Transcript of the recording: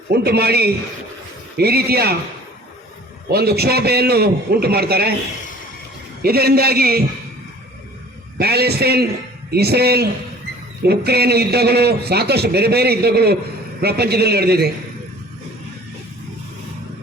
ಉಂಟು ಮಾಡಿ ಈ ರೀತಿಯ ಒಂದು ಕ್ಷೋಭೆಯನ್ನು ಉಂಟು ಮಾಡ್ತಾರೆ. ಇದರಿಂದಾಗಿ ಪ್ಯಾಲೆಸ್ಟೈನ್, ಇಸ್ರೇಲ್, ಉಕ್ರೇನ್ ಯುದ್ಧಗಳು, ಸಾಕಷ್ಟು ಬೇರೆ ಬೇರೆ ಯುದ್ಧಗಳು ಪ್ರಪಂಚದಲ್ಲಿ ನಡೆದಿದೆ.